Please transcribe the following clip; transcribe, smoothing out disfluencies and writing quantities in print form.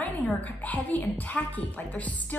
Are heavy and tacky, like they're still